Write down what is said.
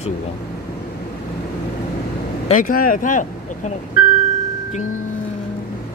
组哦。哎，开了，开了，我看到，叮。